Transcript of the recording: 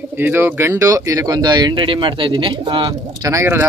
ಇದು ಗಂಡು, ಇದಕ್ಕೊಂದು ಹೆಣ್ಣು ರೆಡಿ ಮಾಡ್ತಾ ಇದ್ದೀನಿ. ಚೆನ್ನಾಗಿರೋದು.